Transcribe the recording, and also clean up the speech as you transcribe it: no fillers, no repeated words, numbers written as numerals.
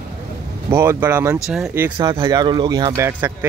बहुत बड़ा मंच है, एक साथ हजारों लोग यहाँ बैठ सकते।